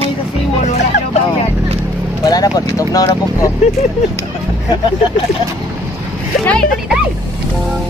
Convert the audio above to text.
Sa seawall, wala daw bayad. Wala na po, gitugnaw na po ko. Day, dali, day!